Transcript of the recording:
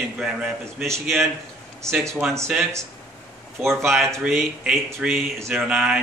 In Grand Rapids, Michigan, 616-453-8309.